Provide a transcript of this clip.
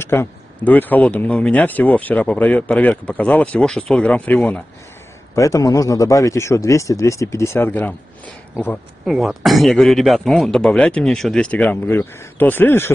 Дует холодным, но у меня всего, вчера проверка показала, всего 600 грамм фреона. Поэтому нужно добавить еще 200-250 грамм. Вот. Вот. Я говорю, ребят, ну добавляйте мне еще 200 грамм. Я говорю, то слили.